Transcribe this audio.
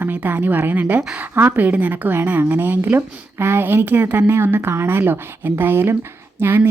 സമയത്ത് ആനി പറയുന്നുണ്ട്, ആ പേടി നിനക്ക് വേണേ, അങ്ങനെയെങ്കിലും എനിക്ക് തന്നെ ഒന്ന് കാണാമല്ലോ, എന്തായാലും ഞാൻ.